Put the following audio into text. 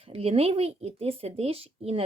Лінивий, і ти сидиш і не